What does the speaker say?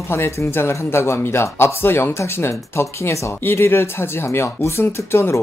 판에 등장을 한다고 합니다. 앞서 영탁씨는 더킹에서 1위를 차지하며 우승 특전으로